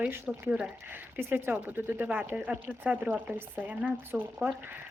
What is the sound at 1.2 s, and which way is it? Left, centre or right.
Speech, right.